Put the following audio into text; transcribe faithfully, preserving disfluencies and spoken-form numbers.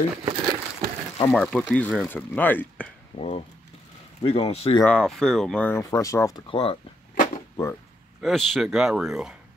I might put these in tonight. Well, we gonna see how I feel, man. I'm fresh off the clock. But this shit got real.